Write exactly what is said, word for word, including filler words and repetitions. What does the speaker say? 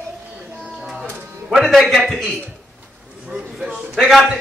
What did they get to eat? They got to